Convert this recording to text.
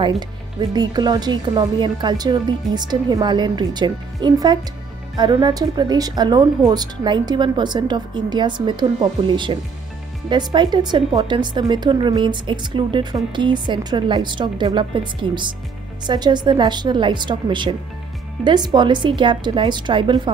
With the ecology, economy and culture of the eastern Himalayan region. In fact, Arunachal Pradesh alone hosts 91% of India's Mithun population. Despite its importance, the Mithun remains excluded from key central livestock development schemes, such as the National Livestock Mission. This policy gap denies tribal